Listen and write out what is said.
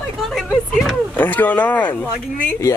My God, I miss you. What's going on? Are you vlogging me? Yeah.